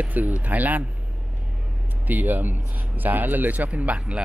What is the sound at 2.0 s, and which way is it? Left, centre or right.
Speech, right.